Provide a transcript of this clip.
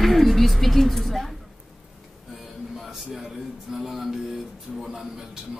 We'll be speaking to some. Ndi masiari, dzina ḽanga ndi Pfivhonani Milton.